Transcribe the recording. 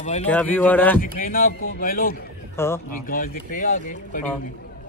क्या व्यू आ रहा है? दिख रही है ना आपको भाई लोग? हाँ। ये गाछ दिख रही है आगे पड़ी हुई।